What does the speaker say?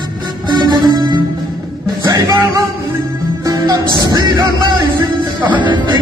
Favor on me, speed on my feet.